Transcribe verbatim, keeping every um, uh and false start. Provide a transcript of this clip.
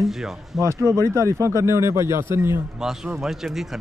जी हाँ। मास्टर बड़ी तारीफां करने होने भाई यासर नियां। मास्टर बड़ी चंगी।